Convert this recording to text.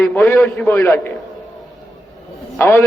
এই মহিষী মহিলাকে আমাদের।